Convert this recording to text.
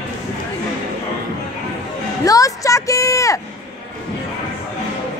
Los, Chucky!